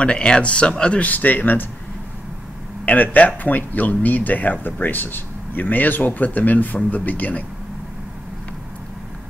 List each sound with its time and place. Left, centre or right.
0.0 s speech: centre; by 1.7 s left
2.8 s speech: left